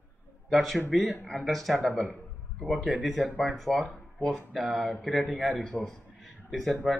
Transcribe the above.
That should be understandable. Okay, this endpoint for post creating a resource, this endpoint.